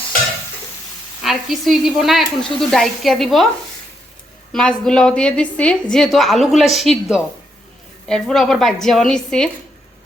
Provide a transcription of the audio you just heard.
আর কিছুই দিব না, এখন শুধু ডাইকিয়া দিব। মাছগুলোও দিয়ে দিচ্ছি, যেহেতু আলুগুলো সিদ্ধ, এরপর আবার বাজিয়াও নিচ্ছি।